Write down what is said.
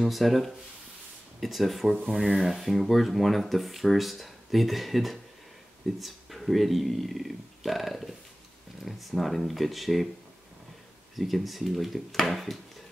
Setup. It's a four corner fingerboard, one of the first they did. It's pretty bad. It's not in good shape. As you can see, like the graphic.